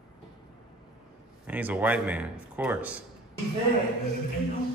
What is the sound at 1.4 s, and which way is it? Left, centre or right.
Speech, centre.